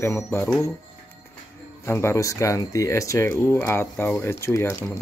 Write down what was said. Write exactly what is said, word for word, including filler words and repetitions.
Remote baru tanpa harus ganti S C U atau E C U ya teman-teman.